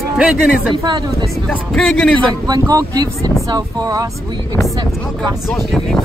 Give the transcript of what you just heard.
Paganism. We've heard all this before. That's paganism. You know, when God gives himself for us, we accept in gratitude.